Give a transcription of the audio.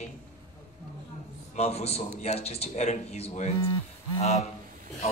Mavuso, yes, just to add on his words. I